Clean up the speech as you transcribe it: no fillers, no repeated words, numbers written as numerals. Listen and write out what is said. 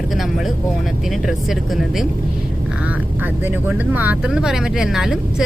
നമ്മൾ ഓണത്തിന് ഡ്രസ്സ് എടുക്കുന്നത്. അതിനെ കൊണ്ട് മാത്രം എന്ന് പറയാൻ പറ്റില്ല, എന്നാലും.